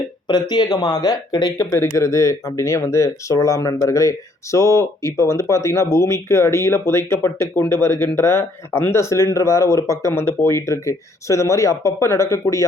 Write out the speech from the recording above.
பிரத்யேகமாக கிடைக்க பெறுகிறது அப்படின்னே வந்து சொல்லலாம் நண்பர்களே. ஸோ இப்போ வந்து பார்த்தீங்கன்னா பூமிக்கு அடியில் புதைக்கப்பட்டு கொண்டு வருகின்ற அந்த சிலிண்டர் வேற ஒரு பக்கம் வந்து போயிட்டு இருக்கு. ஸோ இந்த மாதிரி அப்பப்போ நடக்கக்கூடிய